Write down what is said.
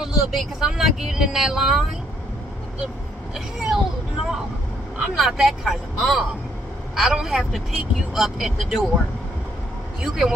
A little bit, because I'm not getting in that line. What the hell? No. I'm not that kind of mom. I don't have to pick you up at the door. You can